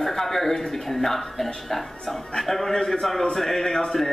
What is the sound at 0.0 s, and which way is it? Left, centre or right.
A man's voice, centre.